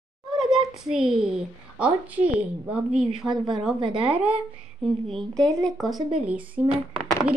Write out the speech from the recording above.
Ciao ragazzi, oggi vi farò vedere delle cose bellissime. Vi